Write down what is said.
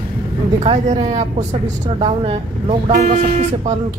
दिखाई दे रहे हैं आपको, सभी शटर डाउन है। लॉकडाउन का सख्ती से पालन।